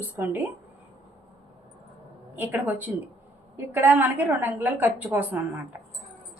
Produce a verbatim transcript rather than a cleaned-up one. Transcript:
చూసుకోండి, ఇక్కడికి వచ్చింది. ఇక్కడ మనకి రెండు అంగుళాలు ఖర్చు కోసం అన్నమాట.